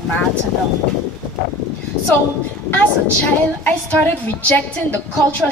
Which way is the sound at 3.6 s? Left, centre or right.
Left.